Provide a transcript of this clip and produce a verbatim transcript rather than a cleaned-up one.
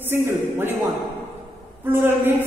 Single, only one. Plural means.